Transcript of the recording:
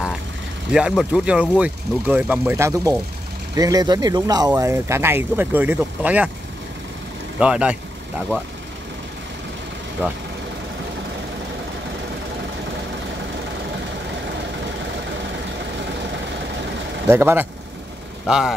Giỡn một chút cho nó vui, nụ cười bằng 10 thang thuốc bổ. Riêng Lê Tuấn thì lúc nào cả ngày cứ phải cười liên tục các bác nhá. Rồi đây, đã quá. Rồi. Đây các bác này. Đây.